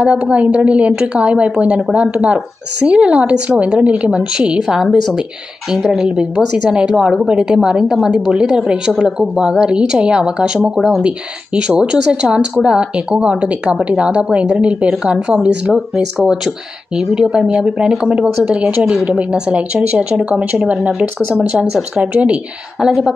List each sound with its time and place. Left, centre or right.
0.0 s a woman's voice: centre